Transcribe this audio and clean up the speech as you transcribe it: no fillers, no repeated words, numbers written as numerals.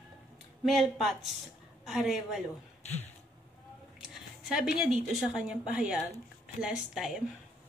Mel Pats Arevalo. Sabi niya dito sa kanyang pahayag last time,